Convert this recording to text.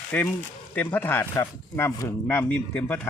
เต็มพระธาตุครับน้ำผึ้งน้ำนิ่มเต็มพระธาตุ